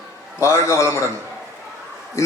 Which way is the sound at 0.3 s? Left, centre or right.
Left.